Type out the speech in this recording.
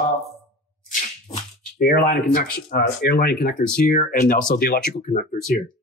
The airline connectors here, and also the electrical connectors here.